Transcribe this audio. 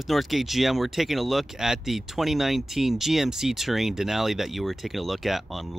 Northgate GM, we're taking a look at the 2019 GMC Terrain Denali that you were taking a look at online.